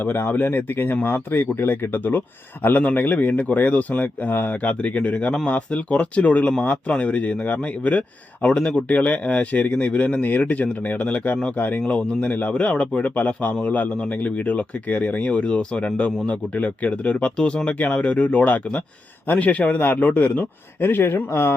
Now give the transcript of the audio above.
അപ്പോൾ രാവിലെ തന്നെ എത്തിക്കഴിഞ്ഞാൽ മാത്രമേ ഈ കുട്ടികളെ കിട്ടത്തുള്ളൂ. അല്ലെന്നുണ്ടെങ്കിൽ വീണ്ടും കുറേ ദിവസങ്ങൾ കാത്തിരിക്കേണ്ടി വരും. കാരണം മാസത്തിൽ കുറച്ച് ലോഡുകൾ മാത്രമാണ് ഇവർ ചെയ്യുന്നത്. കാരണം ഇവർ അവിടുന്ന് കുട്ടികളെ ശേഖരിക്കുന്ന ഇവർ തന്നെ നേരിട്ട് ചെന്നിട്ടുണ്ട്. ഇടനിലക്കാരനോ കാര്യങ്ങളോ ഒന്നും തന്നെ ഇല്ല. അവർ അവിടെ പോയിട്ട് പല ഫാമുകളോ അല്ലെന്നുണ്ടെങ്കിൽ വീടുകളൊക്കെ കയറി ഇറങ്ങി ഒരു ദിവസം രണ്ടോ മൂന്നോ കുട്ടികളെയൊക്കെ എടുത്തിട്ട് ഒരു 10 ദിവസം കൊണ്ടൊക്കെയാണ് അവരൊരു ലോഡാക്കുന്നത്. അതിനുശേഷം അവർ നാട്ടിലോട്ട് വരുന്നു. അതിനുശേഷം